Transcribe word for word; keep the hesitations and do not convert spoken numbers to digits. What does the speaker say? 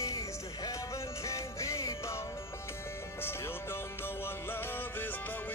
To heaven can't be bought. Still don't know what love is, but we.